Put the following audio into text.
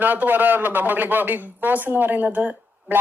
അതിനകത്ത് വരാറില്ല. നമ്മൾക്കിപ്പോ big boss എന്ന് പറയുന്നത്.